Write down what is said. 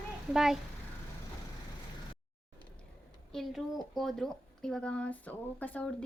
ಬಾಯ್. ಎಲ್ಲರೂ ಹೋದರು ಇವಾಗ. ಸೊ ಕಸ ಹೊಡ್ದು.